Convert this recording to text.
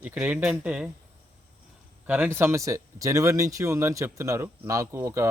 ఇక్కడ ఏంటంటే కరెంట్ సమస్య జనవరి నుంచి ఉందని చెప్తున్నారు. నాకు ఒక